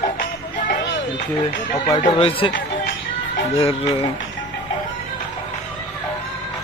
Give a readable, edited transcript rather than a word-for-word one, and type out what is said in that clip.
এদিকে অপারেটর রয়েছে। এদের।